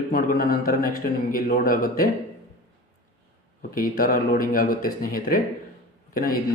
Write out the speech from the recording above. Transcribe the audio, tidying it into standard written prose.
Click ಮಾಡ್ಕೊಂಡ ನಂತರ next ನಿಮಗೆ ಲೋಡ್ ಆಗುತ್ತೆ. ಓಕೆ, ಈ ಥರ ಲೋಡಿಂಗ್ ಆಗುತ್ತೆ ಸ್ನೇಹಿತರೆ. ಓಕೆನಾ? ಇದು.